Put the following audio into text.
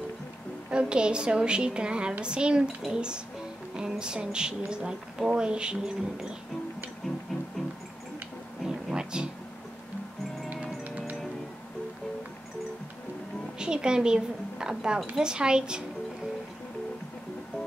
Okay, so she's gonna have the same face, and since she's like boy, she's gonna be, and what? She's gonna be about this height.